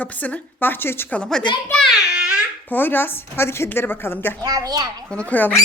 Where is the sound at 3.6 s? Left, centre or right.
Left.